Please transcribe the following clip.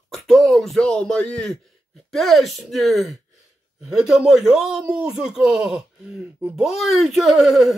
Кто взял мои песни? Это моя музыка! Бойте!